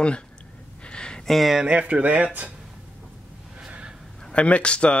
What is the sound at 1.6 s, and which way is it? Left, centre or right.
Speech, right.